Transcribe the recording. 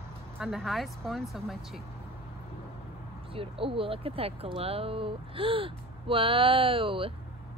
On the highest points of my cheek. Beautiful. Oh, look at that glow. Whoa.